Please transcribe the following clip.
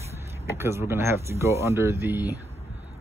because we're gonna have to go under the